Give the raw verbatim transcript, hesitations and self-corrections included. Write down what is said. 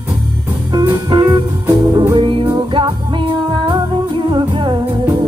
The way you got me loving you good.